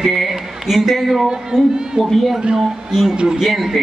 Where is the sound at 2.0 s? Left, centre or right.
Centre.